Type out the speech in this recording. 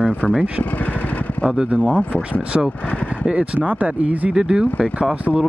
Information other than law enforcement. So it's not that easy to do. It costs a little